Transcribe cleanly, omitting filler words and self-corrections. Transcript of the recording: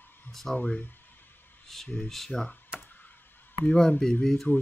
稍微写一下，V1 比 V2。